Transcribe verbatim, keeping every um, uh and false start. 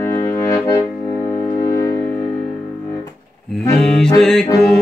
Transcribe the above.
Nici de cum.